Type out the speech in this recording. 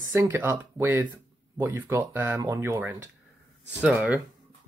Sync it up with what you've got on your end. So